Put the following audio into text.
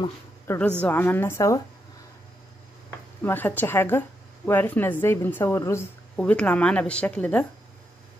الرز وعملناه سوا، ما خدش حاجة، وعرفنا إزاي بنسوي الرز وبيطلع معانا بالشكل ده.